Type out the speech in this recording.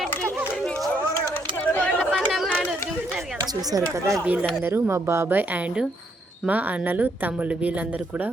చూసారు కదా, వీళ్ళందరూ మా బాబాయ్ అండ్ మా అన్నలు తమ్ముళ్ళు వీళ్ళందరూ కూడా.